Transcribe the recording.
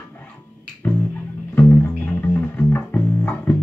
Okay.